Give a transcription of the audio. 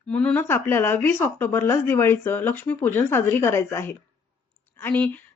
म्हणूनच आपल्याला 20 ऑक्टोबरलाच दिवाळीचं लक्ष्मीपूजन साजरी करायचं आहे. आणि